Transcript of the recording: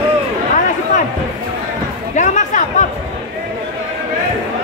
Ayo, Sipan. Jangan maksa, Pop.